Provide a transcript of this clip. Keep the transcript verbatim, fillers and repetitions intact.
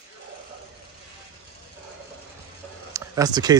That's the case.